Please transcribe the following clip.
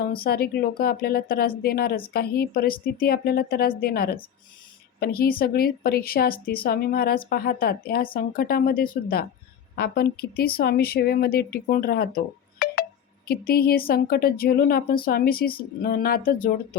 संसारिक लोक आपल्याला त्रास देणारच, काही परिस्थिती आपल्याला त्रास देणारच, पण ही सगळी परीक्षा असती. स्वामी महाराज पाहतात या संकटामध्ये सुद्धा आपण किती स्वामी सेवेमध्ये टिकून राहतो, किती हे संकट झेलून आपण स्वामीशी नातं जोडतो.